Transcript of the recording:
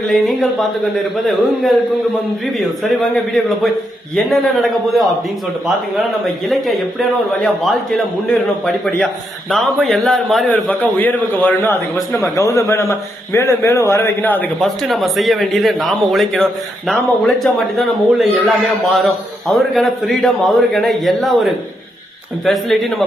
நீங்கள் பார்த்து கொண்டிருப்பது உங்கள் குங்குமம் ரிவ்யூ. சரி வாங்க வீடியோக்குள்ள போய் என்னென்ன நடக்க போகுது அப்படின்னு சொல்லிட்டு பாத்தீங்கன்னா, நம்ம இலக்கிய எப்படியான ஒரு வழியா வாழ்க்கையில முன்னேறணும், படிப்படியா நாமும் எல்லாரும் மாதிரி ஒரு பக்கம் உயர்வுக்கு வரணும். அதுக்கு ஃபர்ஸ்ட் நம்ம கௌதம நம்ம மேலும் மேலும் வர வைக்கணும். அதுக்கு ஃபர்ஸ்ட் நம்ம செய்ய வேண்டியது நாம உழைக்கணும். நாம உழைச்சா மட்டும்தான் நம்ம ஊர்ல எல்லாமே மாறும். அவருக்கான ஃப்ரீடம், அவருக்கான எல்லா ஒரு ஃபெசிலிட்டி நம்ம.